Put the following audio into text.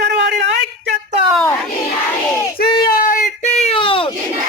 అంగన్వాడీల ఐక్యత, సిఐటియు.